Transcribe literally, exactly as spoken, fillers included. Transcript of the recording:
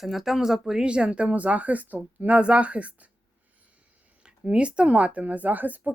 На тему Запоріжжя, на тему захисту. На захист. Місто матиме захист по.